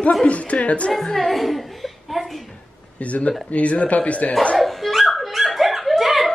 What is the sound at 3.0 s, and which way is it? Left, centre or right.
Speech, left.